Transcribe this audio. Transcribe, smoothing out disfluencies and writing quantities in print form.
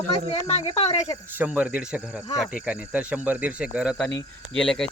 मागे पावऱ्या शेत. 100-150 घरात त्या ठिकाणी. तर 100-150 घरात आणि गेल्या काही.